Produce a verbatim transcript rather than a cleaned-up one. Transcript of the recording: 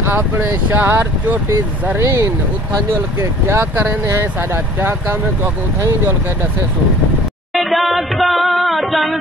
अपने शहर चोटी जरीन उत्थां जुल के क्या करेंदे हैं, साडा क्या काम है, तो उथां ही जुल के दसे सू।